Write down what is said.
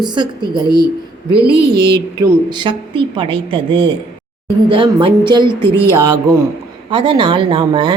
துர்சக்திகளை வெளியேற்றும் சக்தி படைத்தது இந்த மஞ்சள் திரியாகும். அதனால் நாம்.